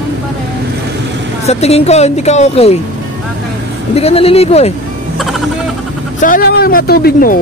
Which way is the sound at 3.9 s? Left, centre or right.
Left.